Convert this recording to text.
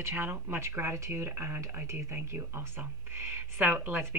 Channel. Much gratitude, and I do thank you also. So let's begin.